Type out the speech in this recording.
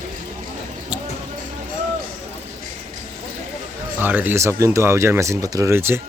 আর এদিকে সব কিন্তু আহুজার মেশিনপত্র রয়েছে।